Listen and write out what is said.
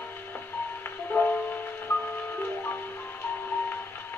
(no speech)